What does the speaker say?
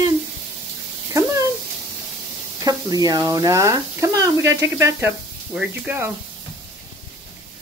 Come on. Come, Leona. Come on, we got to take a bathtub. Where'd you go?